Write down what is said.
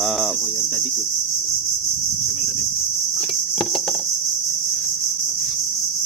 Yang tadi tu. Saya main tadi.